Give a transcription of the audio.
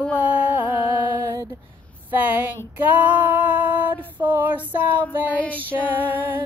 Blood. Thank God for salvation.